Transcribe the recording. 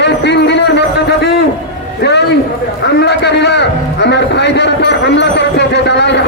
এই 3 দিনের মধ্যে যদি যেই হামলাকারীরা আমার ভাইদের উপর হামলা করেছে, যে দালাল।